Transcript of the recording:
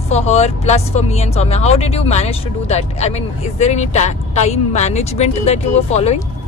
For her plus for me and Saumya. How did you manage to do that? I mean, is there any time management that you were following?